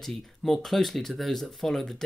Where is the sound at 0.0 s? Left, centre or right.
Centre.